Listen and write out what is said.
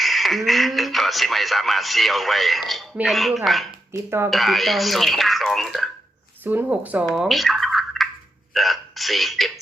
อืม ถอดสิไม่สามารถเสียวไว้ แม่นอยู่ค่ะ ติดต่อก็ติดต่อยาก 062จ้ะ 062 จ้ะ47